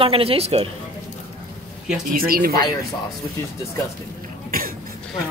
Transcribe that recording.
Not gonna taste good. He has to drink fire sauce, which is disgusting.